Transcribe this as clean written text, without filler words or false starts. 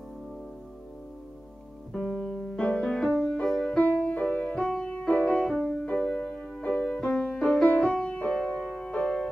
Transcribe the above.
(no speech)